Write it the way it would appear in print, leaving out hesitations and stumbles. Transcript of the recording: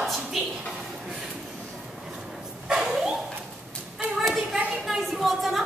To thee. Me? I hardly recognize you all done up.